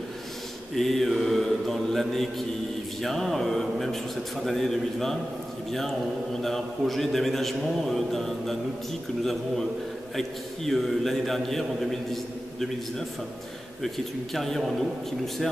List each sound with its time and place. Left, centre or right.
0.7 s mantra: centre
3.0 s a man's voice: centre
13.9 s a man's voice: centre